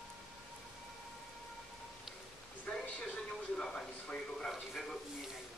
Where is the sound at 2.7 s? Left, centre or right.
Centre.